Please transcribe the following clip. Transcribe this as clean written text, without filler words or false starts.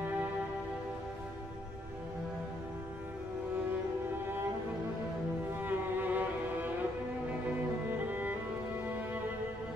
(no speech)